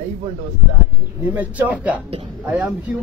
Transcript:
Hivyo ndo staki. Nimechoka. I am human.